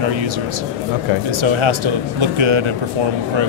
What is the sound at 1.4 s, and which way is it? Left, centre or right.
Speech, right.